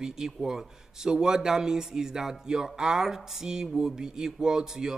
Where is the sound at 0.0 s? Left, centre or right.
Centre.